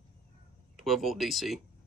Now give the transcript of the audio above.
12 volt DC.